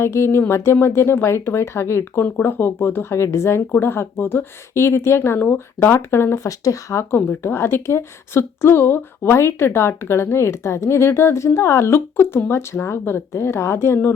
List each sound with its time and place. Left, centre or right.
0.0 s speech: left
7.3 s speech: left